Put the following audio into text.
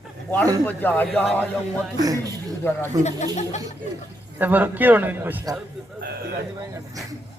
உடம்பு பத்தியா? ஐயா ஐயா, மொத்தம் தூக்கிட்டு. அப்புறம் கீழே ஒன்று போச்சுடா.